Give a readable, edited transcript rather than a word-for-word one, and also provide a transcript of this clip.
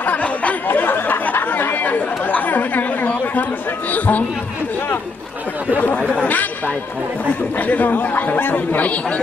ไปไปไป